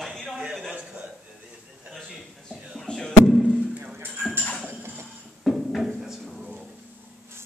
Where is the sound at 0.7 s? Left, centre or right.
Right.